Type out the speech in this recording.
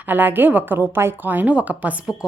అలాగే ఒక రూపాయి కాయిన్, ఒక పసుపు.